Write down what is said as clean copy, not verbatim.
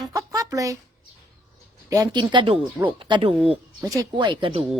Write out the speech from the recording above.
งก๊อบๆเลย แดงกินกระดูกลูกกระดูก ไม่ใช่กล้วยกระดูก